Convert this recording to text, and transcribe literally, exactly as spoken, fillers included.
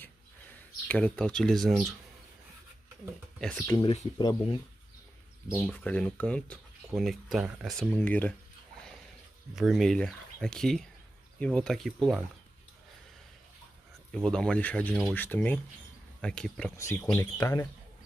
Quero estar utilizando essa primeira aqui para a bomba. A bomba ficar ali no canto. Conectar essa mangueira vermelha aqui e voltar aqui pro lago. Eu vou dar uma lixadinha hoje também aqui para conseguir conectar, né?